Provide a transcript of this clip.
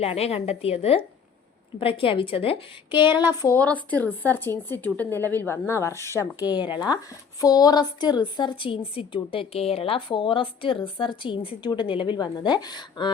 കണ്ടെത്തിയത്, പ്രഖ്യാപിച്ചത്. Kerala forest research institute നിലവിൽ വന്ന വർഷം? Kerala forest research institute, Kerala forest research institute നിലവിൽ വന്നത്.